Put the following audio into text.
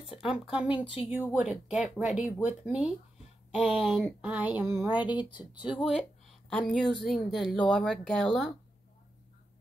I'm coming to you with a get ready with me, and I am ready to do it. I'm using the Laura Geller.